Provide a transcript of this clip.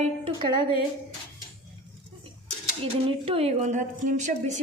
ಇಟ್ಟು ಕೆಳಗೆ ಇದನ್ನಿಟ್ಟು ಈಗ ಒಂದು 10 ನಿಮಿಷ ಬಿಸಿ.